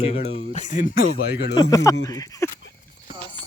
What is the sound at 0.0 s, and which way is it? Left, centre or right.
Speech, left.